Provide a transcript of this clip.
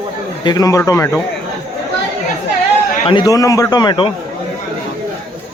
एक number tomato आणि दोन नंबर टोमॅटो.